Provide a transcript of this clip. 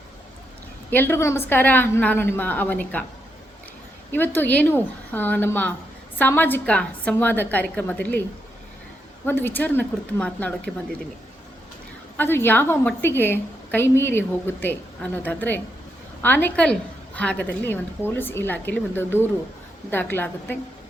ಎಲ್ರಿಗೂ ನಮಸ್ಕಾರ. ನಾನು ನಿಮ್ಮ ಅವನಿಕಾ. ಇವತ್ತು ಏನು ನಮ್ಮ ಸಾಮಾಜಿಕ ಸಂವಾದ ಕಾರ್ಯಕ್ರಮದಲ್ಲಿ ಒಂದು ವಿಚಾರನ ಕುರಿತು ಮಾತನಾಡೋಕ್ಕೆ ಬಂದಿದ್ದೀನಿ. ಅದು ಯಾವ ಮಟ್ಟಿಗೆ ಕೈಮೀರಿ ಹೋಗುತ್ತೆ ಅನ್ನೋದಾದರೆ, ಆನೇಕಲ್ ಭಾಗದಲ್ಲಿ ಒಂದು ಪೊಲೀಸ್ ಇಲಾಖೆಯಲ್ಲಿ ಒಂದು ದೂರು ದಾಖಲಾಗುತ್ತೆ.